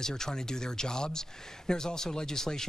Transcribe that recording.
As they're trying to do their jobs. There's also legislation.